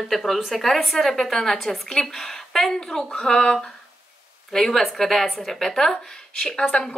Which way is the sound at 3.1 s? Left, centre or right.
Left.